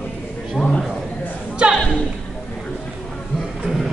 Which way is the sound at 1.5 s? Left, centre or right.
Right.